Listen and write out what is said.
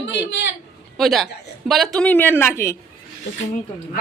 ওইটা বলে তুমি মেন নাকি? তুমি তো।